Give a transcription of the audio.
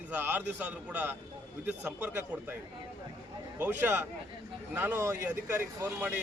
6 ದಿವಸ ಆದರೂ ಕೂಡ ವಿದ್ಯುತ್ ಸಂಪರ್ಕ ಕೊಡ್ತಾ ಇಲ್ಲ. ಬಹುಶಃ ನಾನು ಈ ಅಧಿಕಾರಿಗೆ ಫೋನ್ ಮಾಡಿ.